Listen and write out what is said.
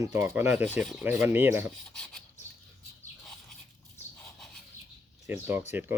ตอกก็น่าจะเสร็จในวันนี้นะครับ เส้นตอกเสร็จก็